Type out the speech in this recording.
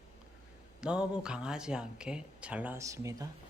너무 강하지 않게 잘 나왔습니다.